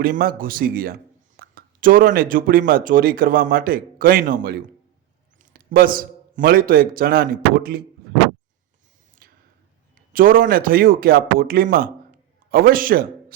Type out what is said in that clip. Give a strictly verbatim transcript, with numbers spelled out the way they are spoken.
ઝૂંપડીમાં ઘૂસી ગયા. ચોરોને ઝૂંપડીમાં ચોરી કરવા માટે કંઈ ન મળ્યું. બસ મળી તો એક ચણાની પોટલી. ચોરોને થયું કે આ પોટલીમાં અવશ્ય.